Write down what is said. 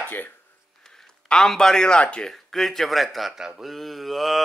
Am barilache. Câte vrea tata? Bă,